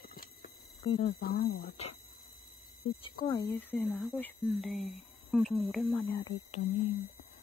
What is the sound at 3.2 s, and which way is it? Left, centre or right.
Speech, centre.